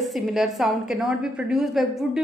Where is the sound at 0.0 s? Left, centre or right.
Centre.